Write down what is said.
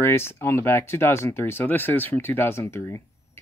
Race on the back, 2003. So this is from 2003.